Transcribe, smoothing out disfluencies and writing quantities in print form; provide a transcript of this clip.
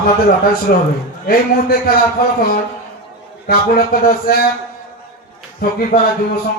আমাদের লটারি শুরু হবে। এই মুহূর্তে খেলার ফলাফল কাবুল একাদশ 1, ফকিরপাড়া যুব সংঘ।